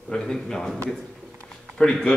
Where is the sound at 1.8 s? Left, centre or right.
Centre.